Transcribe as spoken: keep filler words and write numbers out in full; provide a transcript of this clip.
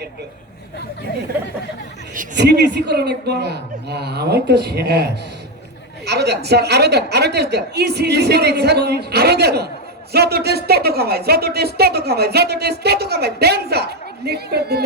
CBC করে লাগবো। না, আমি তো শেষ। আরো দেন স্যার, আরো দেন, আরো টেস্ট দেন। E C G E C G sir, আরো দেন। যত টেস্ট তত কামাই, যত টেস্ট তত কামাই, যত টেস্ট তত কামাই, দেন স্যার। নেকটা।